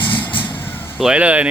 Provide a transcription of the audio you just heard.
สวยเลย